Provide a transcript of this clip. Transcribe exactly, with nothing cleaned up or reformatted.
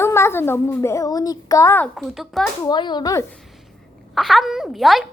매운맛은 너무 매우니까 구독과 좋아요를 한 열.